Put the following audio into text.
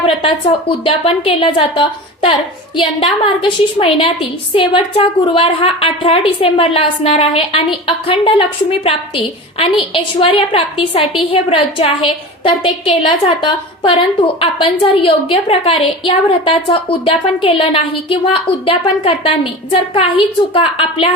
व्रताचं उद्यापन केलं जातं. तर यंदा मार्गशीर्ष महिन्यातील शेवटचा गुरुवार हा 18 डिसेंबरला असणार आहे आणि अखंड लक्ष्मी प्राप्ती आणि ऐश्वर्य प्राप्तीसाठी हे व्रत जे आहे तर ते केलं जातं. परंतु आपण जर योग्य प्रकारे या व्रताचं उद्यापन केलं नाही किंवा उद्यापन करताना जर काही चुका आपल्या